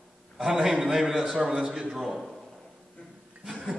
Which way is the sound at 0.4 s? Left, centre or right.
Centre.